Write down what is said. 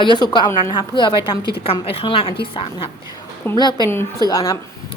เยอะสุดก็เอานั้นนะครับเพื่อไปทำกิจกรรมไอ้ข้างล่างอันที่3นะครับ ผมเลือกเป็นเสือนะครับ